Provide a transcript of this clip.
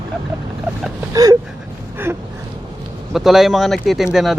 Ba't wala yung mga nagtitinda na?